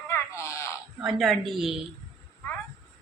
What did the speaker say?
ഒന്നാണ്ടിയേ.